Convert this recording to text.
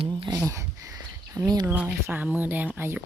ใหญ่ มีรอยฝ่ามือแดงอายุ